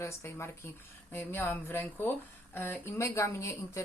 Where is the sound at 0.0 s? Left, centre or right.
Left.